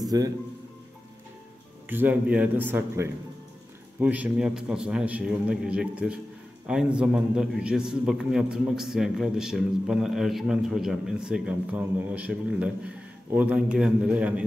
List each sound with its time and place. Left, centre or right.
0.0 s speech: centre
1.9 s a man's voice: centre